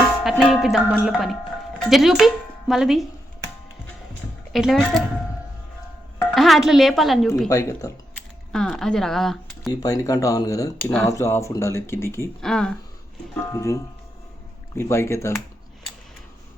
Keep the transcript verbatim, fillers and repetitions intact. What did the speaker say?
అట్లా చూపిద్దాం పనిలో పని. జర చూపి మళ్ళీ ఎట్లా పెడతారు? ఆహా, అట్లా లేపాలని చూపి. పైకి ఎత్తాలి. ఆ, అది రా. ఈ పైన కంటే ఆన్ కదా, కింద ఆఫ్ ఆఫ్ ఉండాలి కిందికి. ఆ. కొంచెం మీరు పైకి ఎత్తాలి.